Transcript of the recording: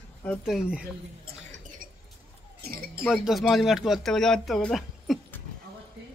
आते हैं जी। बस 10-5 मिनट को आते हो जाते हो।